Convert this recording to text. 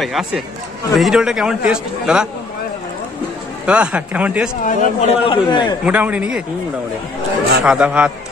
আসছে। ভেজিটেবলটা কেমন টেস্ট দাদা? দাদা কেমন টেস্ট? মোটামুটি নাকি? সাদা ভাত।